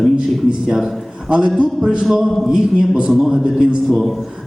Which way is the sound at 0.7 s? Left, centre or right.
Centre.